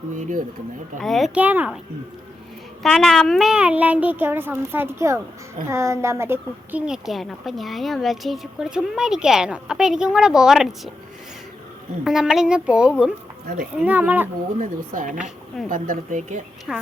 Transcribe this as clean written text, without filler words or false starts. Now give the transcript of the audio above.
Video എടുക്കുന്നത് കേട്ടോ. അതായത് ക്യാമറമാൻ. കാരണം അമ്മയും അല്ലാണ്ടിയൊക്കെ അവിടെ സംസാരിക്കുകയും എന്താ മറ്റേ കുക്കിംഗ് ഒക്കെയാണ്. അപ്പം ഞാനും അമ്മ ചേച്ചി കൂടെ ചുമ്മാ ഇരിക്കുമായിരുന്നു. അപ്പം എനിക്കും കൂടെ ബോറടിച്ച്. നമ്മളിന്ന് പോകും. അതെ, ഇന്ന് നമ്മൾ പോകുന്ന ദിവസമാണ് പന്തളത്തേക്ക്.